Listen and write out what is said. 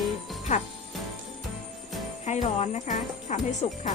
ผัด ให้ร้อนนะคะทำให้สุกค่ะ